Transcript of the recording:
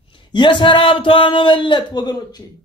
የሰራፕታዋ መበለት ወገኖቼ።